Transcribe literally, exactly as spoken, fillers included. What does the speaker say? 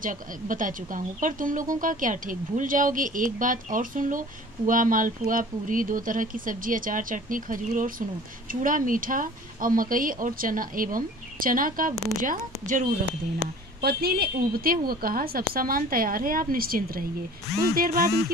बता चुका हूँ, पर तुम लोगों का क्या ठीक, भूल जाओगे। एक बात और सुन लो, पुआ, मालपुआ, पूरी, दो तरह की सब्जी, अचार, चटनी, खजूर और सुनो, चूड़ा मीठा और मकई और चना एवं चना का भूजा जरूर रख देना। पत्नी ने ऊबते हुए कहा, सब सामान तैयार है, आप निश्चिंत रहिए। कुछ देर बाद उनकी।